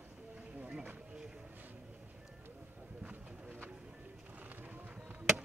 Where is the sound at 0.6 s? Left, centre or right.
Right.